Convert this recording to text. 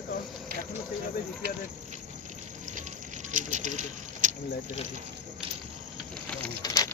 কারণ এখনও সেইভাবে রিপেয়ারের। আমি লাইট দেখাচ্ছি।